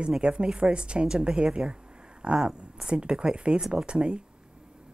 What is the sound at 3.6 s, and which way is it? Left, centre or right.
Speech, centre.